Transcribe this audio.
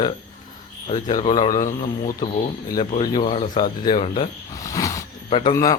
അത് ചിലപ്പോൾ അവിടെ നിന്ന് മൂത്ത് പോവും, ഇല്ല പൊഴിഞ്ഞു പോകാനുള്ള സാധ്യതയുണ്ട്. പെട്ടെന്ന്.